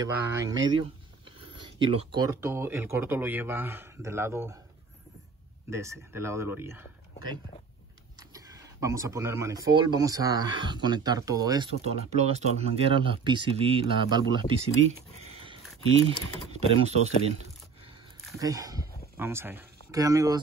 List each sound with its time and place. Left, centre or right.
0.0 s speech: centre
5.7 s speech: centre
15.2 s a sound: centre
16.1 s speech: right
17.8 s a sound: centre
19.1 s speech: centre